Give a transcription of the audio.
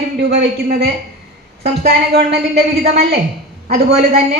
രൂപ വയ്ക്കുന്നത് സംസ്ഥാന ഗവൺമെന്റിന്റെ വിഹിതമല്ലേ? അതുപോലെ തന്നെ.